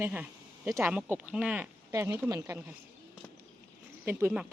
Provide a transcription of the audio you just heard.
เนี่ยค่ะเดี๋ยวจ๋ามากบข้างหน้า แปลงนี้ก็เหมือนกันค่ะ เป็นปุ๋ยหมัก